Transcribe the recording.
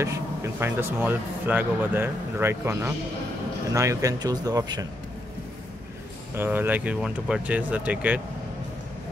You can find a small flag over there in the right corner, and now you can choose the option, like you want to purchase the ticket.